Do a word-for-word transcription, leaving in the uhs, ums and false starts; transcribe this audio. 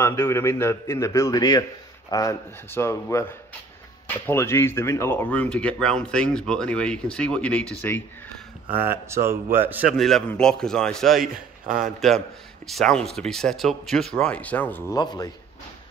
I'm doing them in the in the building here, and so uh, apologies, there isn't a lot of room to get round things, but anyway, you can see what you need to see. Uh, so uh, seven eleven block, as I say, and um, it sounds to be set up just right. It sounds lovely.